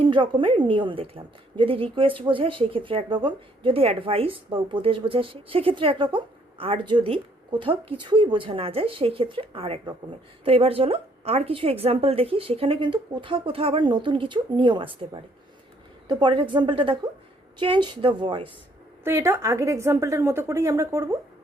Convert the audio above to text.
তিন রকমের নিয়ম দেখলাম। যদি রিকোয়েস্ট বোঝায় সেই ক্ষেত্রে একরকম, যদি অ্যাডভাইস বা উপদেশ বোঝায় সেক্ষেত্রে একরকম, আর যদি কোথাও কিছুই বোঝা না যায় সেই ক্ষেত্রে আর এক রকমের। তো এবার চলো আর কিছু এক্সাম্পল দেখি, সেখানে কিন্তু কোথাও কোথাও আবার নতুন কিছু নিয়ম আসতে পারে। তো পরের এক্সাম্পলটা দেখো, change the voice. তো এটাও আগের এক্সাম্পলটার মতো করেই আমরা করব।